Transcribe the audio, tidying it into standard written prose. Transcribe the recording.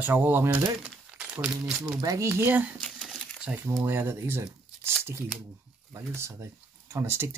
So all I'm going to do is put them in this little baggie here. Take them all out of these are sticky little buggers, so they kind of stick.